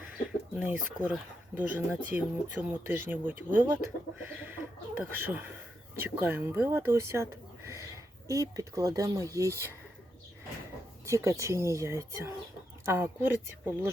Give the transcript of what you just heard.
В неї скоро дуже на цьому тижні буде вивод. Так що чекаємо вивод гусят і підкладемо їй ті качині яйця. А куриці положимо.